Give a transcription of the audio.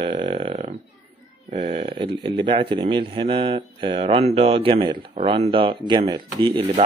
اللي باعت الإيميل هنا رندا جمال. رندا جمال دي اللي.